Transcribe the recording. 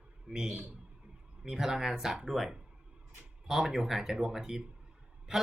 มีพลังงานศักย์ด้วย เพราะมันอยู่ห่างจากดวงอาทิตย์